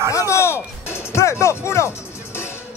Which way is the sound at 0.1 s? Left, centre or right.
Left.